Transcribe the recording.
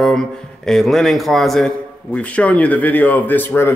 A linen closet. We've shown you the video of this renovation.